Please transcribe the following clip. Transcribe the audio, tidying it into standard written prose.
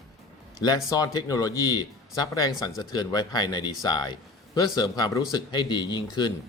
และซ่อนเทคโนโลยีซับแรงสั่นสะเทือนไว้ภายในดีไซน์ เพื่อเสริมความรู้สึกให้ดียิ่งขึ้น